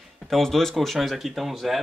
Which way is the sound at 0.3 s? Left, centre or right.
Centre.